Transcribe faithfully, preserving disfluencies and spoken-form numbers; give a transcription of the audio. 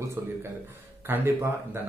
சொல்லியிருக்காரு. கண்டிப்பா இந்த